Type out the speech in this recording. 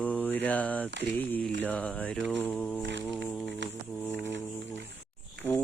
രാത്രിയിലാരോ.